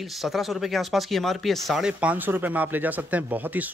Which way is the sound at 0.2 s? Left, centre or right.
Centre.